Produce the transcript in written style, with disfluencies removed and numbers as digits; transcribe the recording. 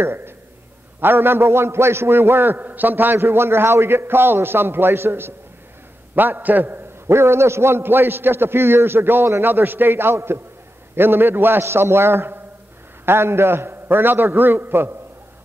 I remember one place we were. Sometimes we wonder how we get called to some places. But we were in this one place just a few years ago in another state out in the Midwest somewhere, and for another group.